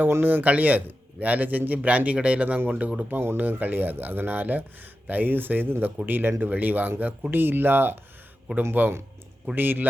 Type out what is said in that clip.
ஒன்றும் கழியாது. வேலை செஞ்சு பிராண்டி கடையில் தான் கொண்டு கொடுப்போம், ஒன்றும் கழியாது. அதனால் தயவு செய்து இந்த குடியிலேருந்து வெளியே வாங்க. குடி இல்லா குடும்பம், குடி இல்லா.